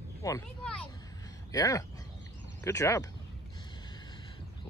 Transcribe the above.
One. Big one. Yeah. Good job.